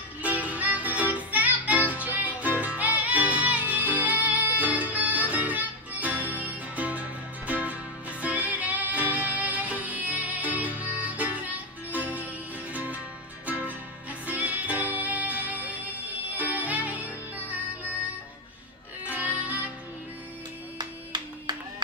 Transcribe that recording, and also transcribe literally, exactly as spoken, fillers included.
Me and mama like a southbound train. Hey, mama, rock me. I said, hey, mama, rock me. I said, hey, mama, rock me.